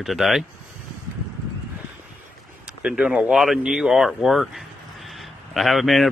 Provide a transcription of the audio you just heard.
Today. Been doing a lot of new artwork. I haven't been